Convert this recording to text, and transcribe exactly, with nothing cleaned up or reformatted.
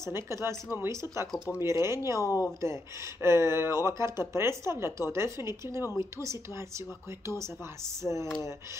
Za neke od vas imamo isto tako pomirenje ovde. E, ova karta predstavlja to, definitivno imamo i tu situaciju ako je to za vas. E,